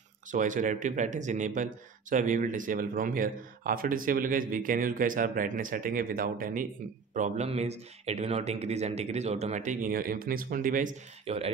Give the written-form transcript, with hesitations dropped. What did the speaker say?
So guys, your adaptive brightness enable, so we will disable from here. After disable guys, we can use guys our brightness setting without any problem, means it will not increase and decrease automatic in your Infinix phone device. Your